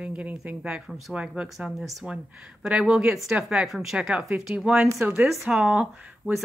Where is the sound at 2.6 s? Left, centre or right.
Centre.